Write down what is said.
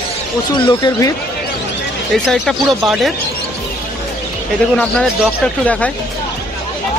প্রচুর লোকের ভিড়। এই সাইডটা পুরো বার্ডের। এই দেখুন, আপনাদের ডগটা একটু দেখায়।